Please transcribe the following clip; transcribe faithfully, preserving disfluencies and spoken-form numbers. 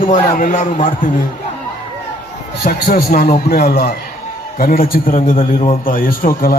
Cinema ನಾವೆಲ್ಲರೂ ಮಾಡ್ತೀವಿ. Success ನಾನು ಒಬ್ಬನೇ ಅಲ್ಲ, ಕನ್ನಡ ಚಿತ್ರರಂಗದಲ್ಲಿರುವಂಥ ಎಷ್ಟೋ ಕಲಾ.